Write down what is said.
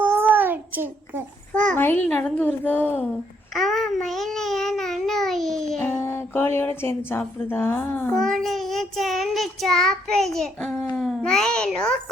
வச்சிருக்கு. மயில் நடந்து வருதோ? அவன் மயிலையா நான். கோழியோட சேர்ந்து சாப்பிடுதா? கோழியை சேர்ந்து சாப்பிடுது. மயிலும்.